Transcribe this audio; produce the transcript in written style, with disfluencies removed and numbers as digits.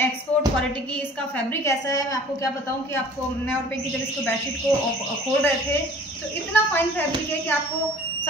Export quality की। इसका fabric ऐसा है, मैं आपको क्या बताऊं कि आपको मैं और पिंकी जब इसको बेडशीट को खोल रहे थे तो इतना फाइन फैब्रिक है कि आपको।